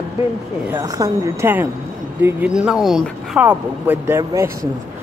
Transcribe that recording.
I've been here 100 times. Do you know harbor with directions?